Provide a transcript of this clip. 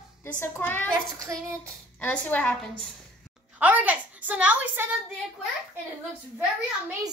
This aquarium. We have to clean it. And let's see what happens. Alright guys, so now we set up the aquarium and it looks very amazing.